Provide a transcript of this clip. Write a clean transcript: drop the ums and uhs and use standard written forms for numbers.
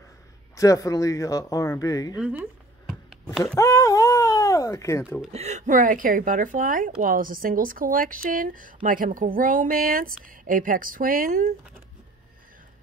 Definitely R&B. Mm-hmm. I can't do it. Mariah Carey Butterfly, Wallace Singles Collection, My Chemical Romance, Aphex Twin.